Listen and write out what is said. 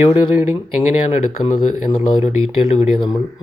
COD reading എങ്ങനെയാണ് എടുക്കുന്നത് എന്നുള്ള ഒരു ഡീറ്റെയിൽഡ് വീഡിയോ നമ്മൾ